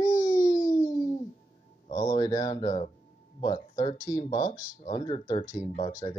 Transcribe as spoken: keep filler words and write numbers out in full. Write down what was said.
Whee! All the way down to what, thirteen bucks? Under thirteen bucks, I think.